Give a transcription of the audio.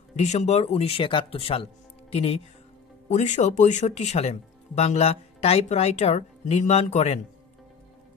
December 1971 সাল। তিনি 1965 সালে বাংলা টাইপরাইটার নির্মাণ করেন।